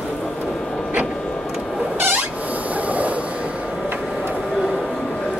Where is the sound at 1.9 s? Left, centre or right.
Right.